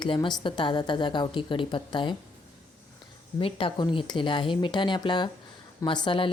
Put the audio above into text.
मस्त ताजा ताजा गावठी कढीपत्ता आहे. मीठ टाकून घेतलेलं आहे. मिठाने आपला मसाला.